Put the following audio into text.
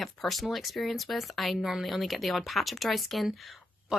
Have personal experience with. I normally only get the odd patch of dry skin, but